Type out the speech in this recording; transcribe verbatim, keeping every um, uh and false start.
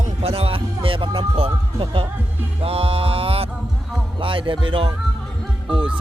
พะนะวะแม่บักน้ำผอง บาด ไล่เด้อพี่น้อง ปู